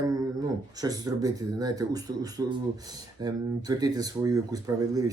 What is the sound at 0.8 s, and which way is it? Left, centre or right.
Speech, centre.